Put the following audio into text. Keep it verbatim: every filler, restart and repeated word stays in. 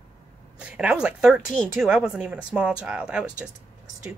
And I was like thirteen, too. I wasn't even a small child. I was just a stupid.